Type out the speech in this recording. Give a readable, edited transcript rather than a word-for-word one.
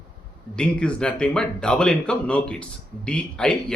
DINK is nothing but double income no kids. DINK.